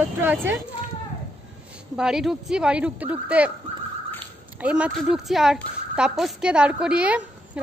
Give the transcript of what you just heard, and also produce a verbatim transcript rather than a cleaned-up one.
আছে। বাড়ি ঢুকছি, বাড়ি ঢুকতে ঢুকতে এইমাত্র ঢুকছি, আর তাপসকে দাঁড় করিয়ে।